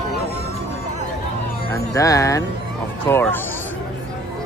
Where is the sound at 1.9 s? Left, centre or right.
Centre.